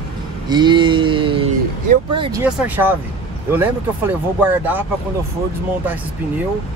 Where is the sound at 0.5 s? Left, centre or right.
Centre.